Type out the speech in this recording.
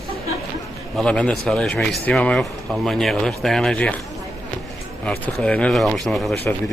Valla ben de sigara içmek isteyeyim ama yok. Almanya'ya kadar dayanacak. Artık nerede kalmıştım arkadaşlar?